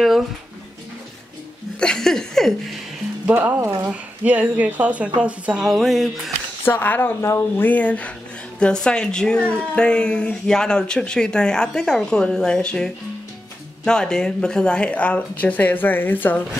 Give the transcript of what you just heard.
But yeah, it's getting closer and closer to Halloween. So I don't know when the St. Jude thing, y'all know the trick or treat thing. I think I recorded it last year. No, I didn't, because I just had Zane. So.